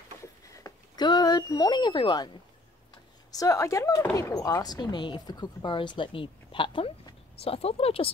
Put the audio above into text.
Good morning, everyone. So I get a lot of people asking me if the kookaburras let me pat them. So I thought that I'd just